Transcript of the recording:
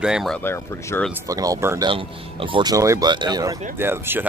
Dame right there. I'm pretty sure it's fucking all burned down, unfortunately. But you know, right yeah, the shit.